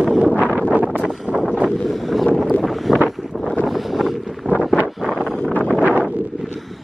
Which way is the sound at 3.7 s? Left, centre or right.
Centre.